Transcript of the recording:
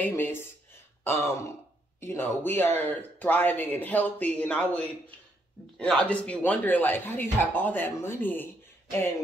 Famous, you know, we are thriving and healthy, and I would, you know, I'd just be wondering, like, how do you have all that money and